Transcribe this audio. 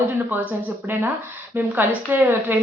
ఉన్న పర్సన్స్ ఎప్పుడైనా మేము కలిస్తే ట్రైన్.